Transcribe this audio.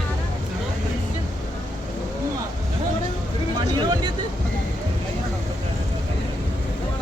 മണിയുടെ വണ്ടി.